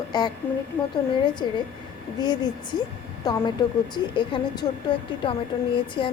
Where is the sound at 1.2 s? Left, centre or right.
Centre.